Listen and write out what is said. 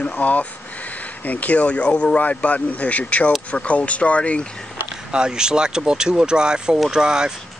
Off and kill, your override button. There's your choke for cold starting, your selectable two-wheel drive, four-wheel drive.